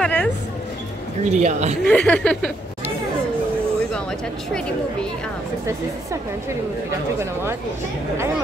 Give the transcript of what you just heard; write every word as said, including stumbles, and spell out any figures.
That is? Greedy, yeah. So we're gonna watch a three D movie. Um, So this is the second three D movie that we're gonna watch. I